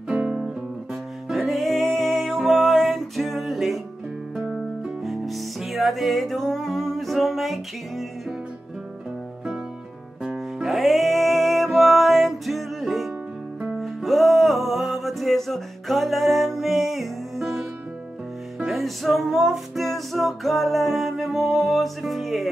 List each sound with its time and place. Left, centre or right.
0.1 s music: centre
1.3 s music: centre
4.8 s music: centre
10.2 s music: centre
18.7 s music: centre